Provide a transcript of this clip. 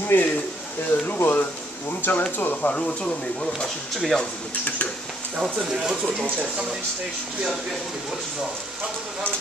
因为如果我们将来做的话，如果做到美国的话，是这个样子的出去，然后在美国做装线盒，这样就变成美国制造了。